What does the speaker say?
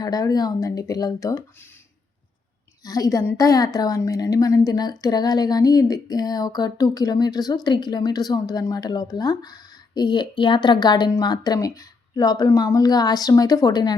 హడావిడిగా ఉందండి పిల్లలతో. ఇదంతా యాత్రావనమేనండి. మనం తిరగాలే కానీ ఒక 2 కిలోమీటర్స్ 3 కిలోమీటర్స్ ఉంటుందన్నమాట లోపల. ఈ యాత్ర గార్డెన్ మాత్రమే. లోపల మామూలుగా ఆశ్రమం అయితే 1400.